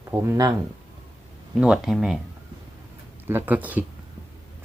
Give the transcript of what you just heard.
ผมนั่ง นวดให้แม่ แล้วก็คิด